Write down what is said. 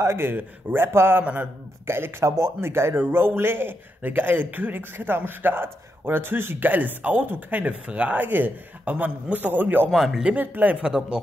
Rapper, man hat geile Klamotten, eine geile Rolle, eine geile Königskette am Start und natürlich ein geiles Auto, keine Frage. Aber man muss doch irgendwie auch mal im Limit bleiben, verdammt noch.